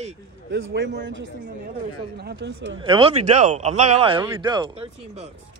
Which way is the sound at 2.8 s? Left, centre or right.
Right.